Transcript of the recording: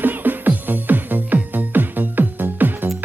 (no speech)